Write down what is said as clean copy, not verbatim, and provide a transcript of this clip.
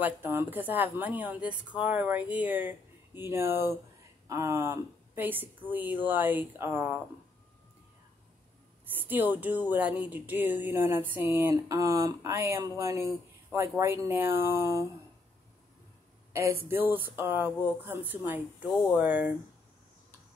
Reflect on, because I have money on this card right here, you know, basically like, still do what I need to do, you know what I'm saying? I am learning, like right now, as bills will come to my door,